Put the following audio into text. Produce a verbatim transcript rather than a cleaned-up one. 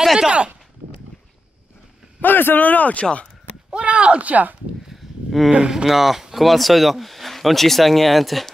Aspetta! Ma questa è una roccia! Una roccia! Mm, no, come al solito non ci sta niente.